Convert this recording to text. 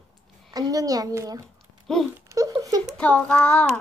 안녕이 아니에요. 제가.